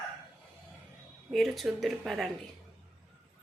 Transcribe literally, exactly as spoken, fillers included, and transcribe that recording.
మీరు చూద్దురు పదండి.